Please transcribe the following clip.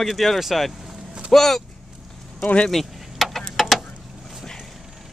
I'll get the other side. Whoa! Don't hit me.